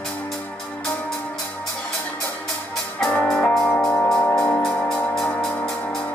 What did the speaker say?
(no speech)